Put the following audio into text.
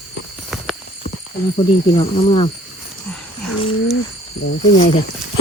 กำลังพอดีพี่น้องงามๆ เดี๋ยวขึ้นไงเถอะ